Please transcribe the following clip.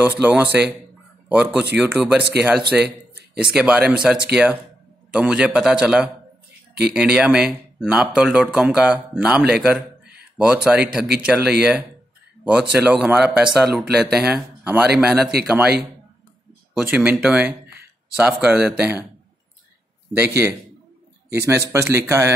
दोस्त लोगों से और कुछ यूट्यूबर्स की हेल्प से इसके बारे में सर्च किया तो मुझे पता चला कि इंडिया में naaptol.com का नाम लेकर बहुत सारी ठगी चल रही है। बहुत से लोग हमारा पैसा लूट लेते हैं, हमारी मेहनत की कमाई कुछ ही मिनटों में साफ कर देते हैं। देखिए, इसमें स्पष्ट लिखा है।